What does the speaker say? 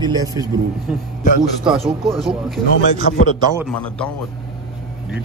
Die lef is, broer. Gusta is ook No, maar ik ga voor de downward, man. De downward.